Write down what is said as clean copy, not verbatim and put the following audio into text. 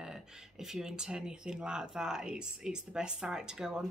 If you're into anything like that, it's the best site to go on.